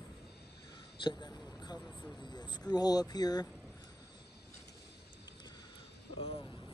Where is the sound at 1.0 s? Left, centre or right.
Left.